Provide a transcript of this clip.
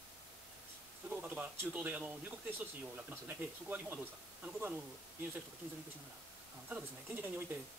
それとか中東で入国停止措置をやってますよね。そこは日本はどうですか。ここはEU 政府とか緊密に連携しながら、ただですね、現時点において。